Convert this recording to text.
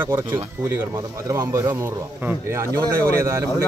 കുറച്ച് കൂലികൾ മാത്രം, അതിലും 50 രൂപ 100 രൂപ. ഇനി 500 രൂപ ജോലി ചെയ്താലും.